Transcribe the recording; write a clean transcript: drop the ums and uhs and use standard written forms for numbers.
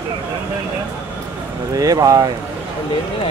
अरे भाई.